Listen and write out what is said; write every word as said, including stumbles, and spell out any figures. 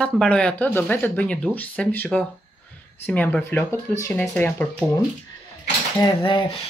Sa të mbaroj atë, do vete të bëj një dush, se më shiko si më janë bërë flokët, plus që nesër jam për punë. Edhe.